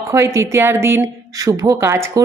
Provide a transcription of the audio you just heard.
অক্ষয় তৃতীয়ার দিন শুভ কাজ।